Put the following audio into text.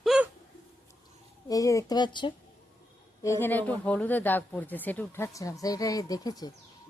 এই যে দেখতে পাচ্ছ, এইখানে একটু হলুদের দাগ পড়ছে, সেটা উঠাচ্ছিলাম, সেটা দেখেছে।